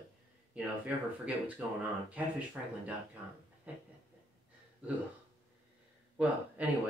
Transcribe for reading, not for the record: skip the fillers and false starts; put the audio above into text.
You know, if you ever forget what's going on, catfishfranklin.com. Ugh. Well, anyway.